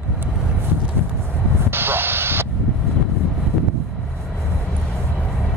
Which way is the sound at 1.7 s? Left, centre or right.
Right.